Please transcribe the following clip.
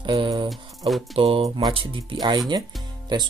auto match DPI-nya.